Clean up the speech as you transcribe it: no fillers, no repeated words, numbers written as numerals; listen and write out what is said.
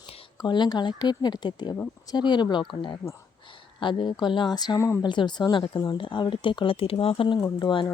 കൊല്ലം കളക്ട്രേറ്റിന്റെ അടുത്തെത്തിയപ്പം ചെറിയൊരു ബ്ലോക്ക് ഉണ്ടായിരുന്നു. അത് കൊല്ലം ആശ്രാമം അമ്പലത്തിൽ ഉത്സവം നടക്കുന്നുണ്ട്. അവിടത്തേക്കുള്ള തിരുവാഭരണം കൊണ്ടുപോകാനുള്ള.